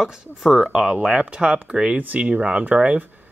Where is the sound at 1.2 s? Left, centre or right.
Right.